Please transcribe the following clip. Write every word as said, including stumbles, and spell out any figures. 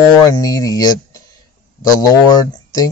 And needy, yet the Lord think.